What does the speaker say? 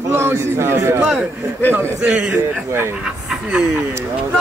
As long as she can get some money. I'm saying. Shit.